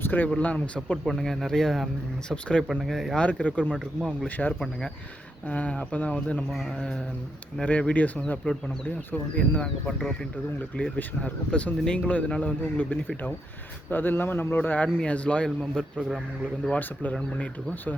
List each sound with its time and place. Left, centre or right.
0.0 s a sound: left
0.3 s speech: left
1.0 s speech: centre
2.6 s speech: centre
3.2 s speech: centre
5.5 s speech: left
7.6 s a man's voice: left
9.6 s speech: centre
13.9 s a man's voice: left
15.0 s speech: centre
16.0 s a man's voice: centre
16.6 s speech: left